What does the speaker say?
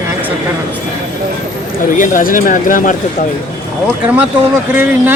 ಹ್ಯಾಂಗೆ ಸರ್ಕಾರ ನಡೆಸ್ತಾರೆ? ಅವ್ರಿಗೇನು ರಾಜೀನಾಮೆ ಆಗ್ರಹ ಮಾಡ್ತಿರ್ತಾವೆ? ಅವ್ರ ಕ್ರಮ ತೊಗೋಬೇಕ್ರಿ ಇನ್ನ.